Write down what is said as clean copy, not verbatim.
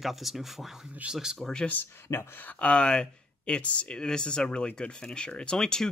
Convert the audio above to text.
Got this new foiling that just looks gorgeous. No, this is a really good finisher. It's only 2